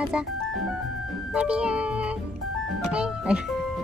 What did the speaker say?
하자. 나비야.